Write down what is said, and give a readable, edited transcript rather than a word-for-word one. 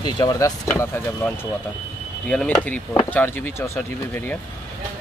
ज़बरदस्त चला था जब लॉन्च हुआ था। Realme 3 Pro 4 GB 64 GB variant.